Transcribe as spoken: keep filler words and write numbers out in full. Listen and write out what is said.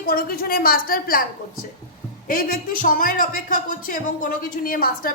কোনো কিছু নিয়ে মাস্টার প্ল্যান করছে। এই ব্যক্তি সময়ের অপেক্ষা করছে এবং কোনো কিছু নিয়ে মাস্টার।